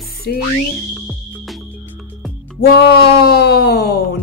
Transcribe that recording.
See? Whoa!